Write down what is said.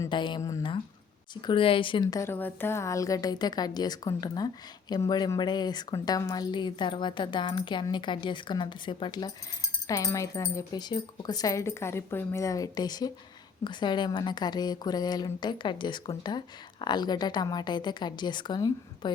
ఏమున్నా. చిక్కుడుకాయ వేసిన తర్వాత ఆలుగడ్డ అయితే కట్ చేసుకుంటున్నా. ఎంబడెంబడే వేసుకుంటా. మళ్ళీ తర్వాత దానికి అన్నీ కట్ చేసుకున్నంతసేపట్ల టైం అవుతుంది అని చెప్పేసి ఒక సైడ్ కర్రీ పొయ్యి మీద పెట్టేసి ఇంకో సైడ్ ఏమైనా కర్రీ కూరగాయలు ఉంటే కట్ చేసుకుంటా. ఆలుగడ్డ టమాటా అయితే కట్ చేసుకొని పొయ్యి.